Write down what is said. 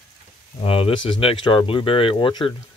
This is next to our blueberry orchard.